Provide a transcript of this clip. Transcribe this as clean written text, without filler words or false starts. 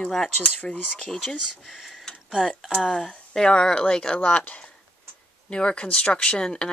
Latches for these cages, but they are like a lot newer construction, and